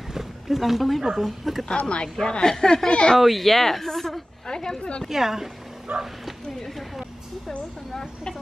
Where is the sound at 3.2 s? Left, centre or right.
Centre.